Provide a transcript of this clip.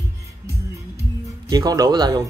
Chuyện không đủ là gần.